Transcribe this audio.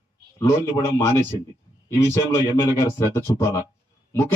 లోన్లు ఇవ్వడం మానేసింది. ఈ విషయంలో ఎమ్మెల్యే గారు శ్రద్ధ చూపాలా. ముఖ్య.